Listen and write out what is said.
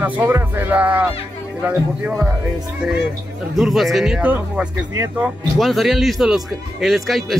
Las obras de la Deportiva Arnulfo Vázquez Nieto. Arnulfo Vázquez Nieto. ¿Cuándo estarían listos el Sky?